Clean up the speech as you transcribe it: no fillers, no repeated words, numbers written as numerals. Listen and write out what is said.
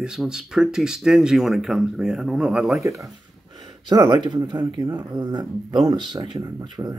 This one's pretty stingy when it comes to me. I don't know. I like it. I said I liked it from the time it came out. Other than that bonus section, I'd much rather